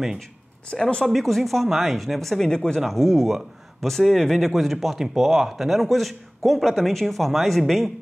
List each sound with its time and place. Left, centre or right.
0.7 s speech: centre
2.8 s speech: centre